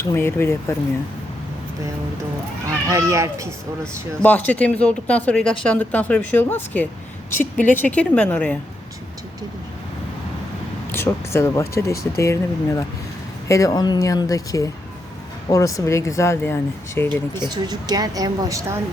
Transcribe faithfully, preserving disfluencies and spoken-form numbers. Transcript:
Oturma yeri bile yaparım ya. Be orada o. Aa, her yer pis orası şey olsun. Bahçe temiz olduktan sonra, ilaçlandıktan sonra bir şey olmaz ki. Çit bile çekerim ben oraya. Çek çekilir. Çok güzel o bahçe de işte değerini bilmiyorlar. Hele onun yanındaki orası bile güzeldi yani şeylerinki. Biz çocukken en baştan.